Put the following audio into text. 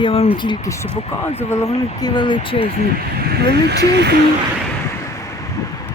Я вам тільки що показувала, вони такі величезні, величезні.